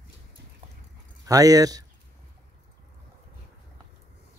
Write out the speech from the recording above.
Hayır.